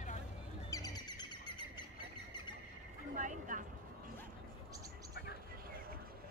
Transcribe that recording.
Kumain ka.